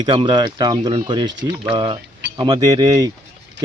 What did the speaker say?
আমরা একটা আন্দোলন করে এসেছি বা আমাদের এই।